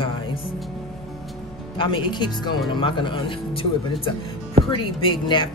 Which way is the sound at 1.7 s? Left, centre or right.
Centre.